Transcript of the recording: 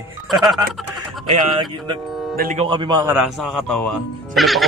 Kaya naligaw kami mga karakis, nakakatawa. So,